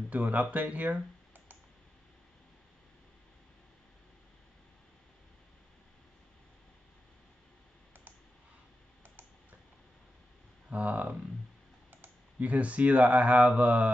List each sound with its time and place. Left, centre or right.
0.1 s speech: right
10.7 s speech: right
12.4 s speech: right